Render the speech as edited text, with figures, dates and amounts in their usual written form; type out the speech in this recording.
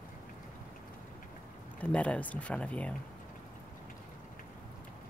The meadows in front of you.